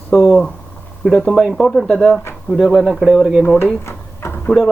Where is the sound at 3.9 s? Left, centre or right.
Left.